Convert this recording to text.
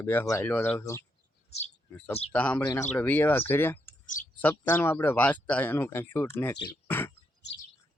બેહવા હેલો જાઉં છું. સપ્તાહ સાંભળીને આપણે વી એવા ઘરે. સપ્તાહનું આપણે વાંચતા એનું કંઈ શૂટ નહીં કર્યું.